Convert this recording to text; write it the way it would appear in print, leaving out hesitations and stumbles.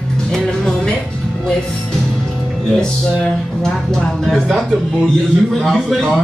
In a moment with Mr. Rockwilder. Is that the movie? Yeah, you ready?